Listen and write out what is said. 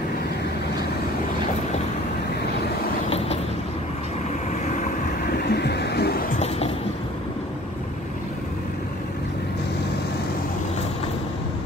(no speech)